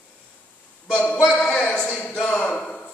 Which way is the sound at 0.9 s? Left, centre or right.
Left.